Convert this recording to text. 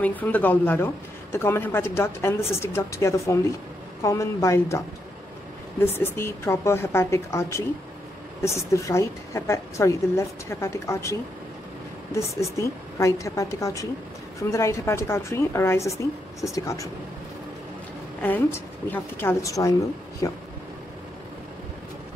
Coming from the gallbladder, the common hepatic duct and the cystic duct together form the common bile duct. This is the proper hepatic artery. This is the left hepatic artery. This is the right hepatic artery. From the right hepatic artery arises the cystic artery. And we have the Calot's triangle here.